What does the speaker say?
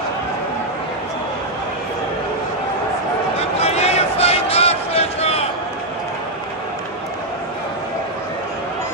Ihr feinen Arschlöcher!